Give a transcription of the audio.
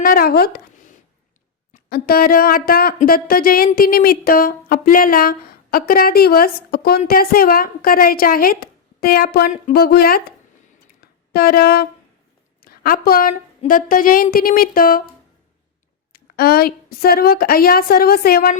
आहोत. तर आता दत्त जयंतीनिमित्त आपल्याला 11 दिवस कोणत्या सेवा करायच्या आहेत ते आपण बघूयात. तर आपण दत्त जयंतीनिमित्त या सर्व सेवां.